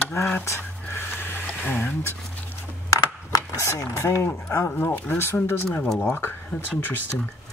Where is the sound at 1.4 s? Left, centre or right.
Left.